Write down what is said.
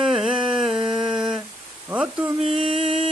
ও তুমি।